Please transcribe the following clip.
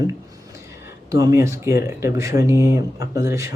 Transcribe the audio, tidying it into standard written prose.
তো আমি আজকের একটা বিষয় নিয়ে আপনাদের।